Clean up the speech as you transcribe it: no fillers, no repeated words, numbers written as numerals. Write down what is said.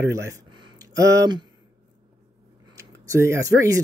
Life. So yeah, it's very easy.